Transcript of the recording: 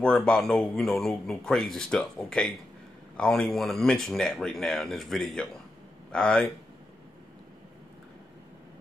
Worry about no, you know, no crazy stuff, okay? I don't even want to mention that right now in this video. All right?